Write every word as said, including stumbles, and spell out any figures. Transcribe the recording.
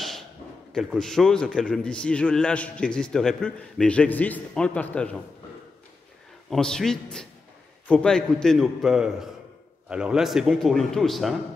Quelque chose auquel je me dis, si je lâche, j'existerai plus, mais j'existe en le partageant. Ensuite, il ne faut pas écouter nos peurs. Alors là, c'est bon pour nous tous, hein.